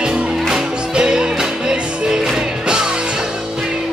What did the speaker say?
Steady message.